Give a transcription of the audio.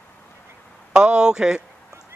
Oh, okay.